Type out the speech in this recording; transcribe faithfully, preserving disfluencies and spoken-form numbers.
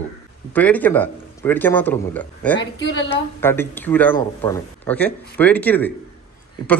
പേടിക്കണ്ട, പേടിക്കാൻ മാത്രമൊന്നുമില്ല. ഏ കടിക്കൂലല്ലോ? കടിക്കൂലെന്ന് ഉറപ്പാണ്. ഓക്കെ, പേടിക്കരുത്. ഇപ്പൊ.